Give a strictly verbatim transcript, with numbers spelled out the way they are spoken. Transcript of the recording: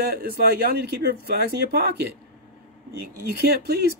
It's like y'all need to keep your flags in your pocket. You, you can't please.